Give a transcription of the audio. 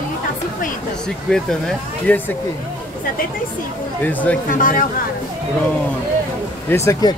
Tá 50. 50, né? E esse aqui? 75. Esse aqui, né? Camarão raro. Pronto. Esse aqui é